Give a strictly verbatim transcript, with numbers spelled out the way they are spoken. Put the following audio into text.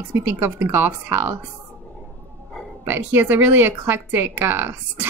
Makes me think of the Goff's house. But he has a really eclectic uh,